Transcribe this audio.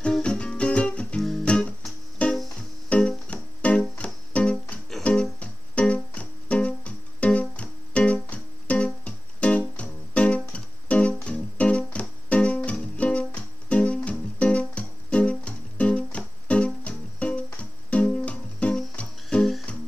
(no speech)